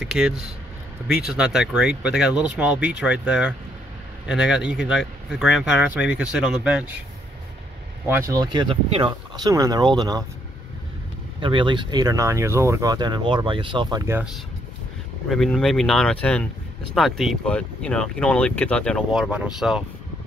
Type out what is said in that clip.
The kids. The beach is not that great, but they got a little small beach right there. And they got, you can, like, the grandparents maybe you can sit on the bench, watch the little kids, you know, assuming they're old enough. It'll be at least 8 or 9 years old to go out there in the water by yourself, I'd guess. Maybe 9 or 10. It's not deep, but, you know, you don't want to leave kids out there in the water by themselves.